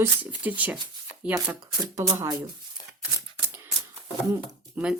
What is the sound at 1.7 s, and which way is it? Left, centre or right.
Speech, right.